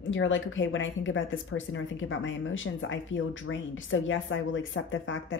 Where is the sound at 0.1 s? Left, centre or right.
Left.